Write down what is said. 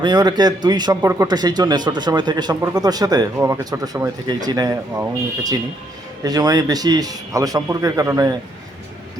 আমি ওকে তুই সম্পর্কটা সেই জন্যে, ছোটো সময় থেকে সম্পর্ক তোর সাথে, ও আমাকে ছোটো সময় থেকেই চিনে, আমি ওকে চিনি, এই জন্যই বেশি ভালো সম্পর্কের কারণে।